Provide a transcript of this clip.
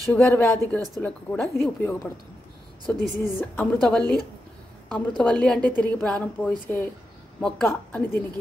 Sugar వ్యాధిగ్రస్తులకు కూడా ఇది ఉపయోగపడుతుంది. So this is Amruthavalli. Amruthavalli అంటే తిరిగి ప్రాణం పోసే మొక్క అని దీనికి.